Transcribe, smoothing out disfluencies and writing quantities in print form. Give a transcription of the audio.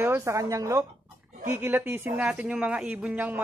Sa kanyang loft. Kikilatisin natin yung mga ibon niyang.